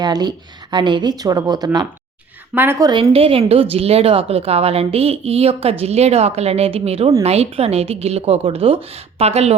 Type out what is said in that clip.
అనేది చూడబోతున్నాం. మనకు రెండే రెండు జిల్లేడు ఆకులు కావాలండి. ఈ యొక్క జిల్లేడు ఆకులు అనేది మీరు నైట్లో అనేది గిల్లుకోకూడదు, పగల్లో.